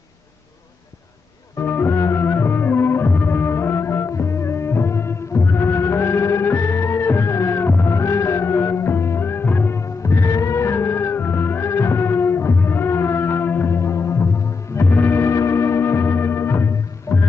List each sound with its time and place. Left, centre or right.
1.6 s music: left
17.1 s music: left